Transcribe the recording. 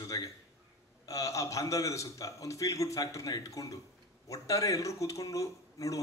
ಜೊತೆಗೆ ಆ ಬಾಂಧವ್ಯದ ಸುತ್ತ ಒಂದು ಫೀಲ್ ಗುಡ್ ಫ್ಯಾಕ್ಟರ್ನ ಇಟ್ಕೊಂಡು ಒಟ್ಟಾರೆ ಎಲ್ಲರೂ ಕೂತ್ಕೊಂಡು ನೋಡುವ.